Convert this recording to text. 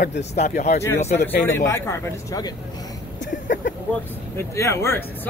To stop your heart so you don't feel the pain no more. Bicarb, I just chug it. It works. Yeah, it works. It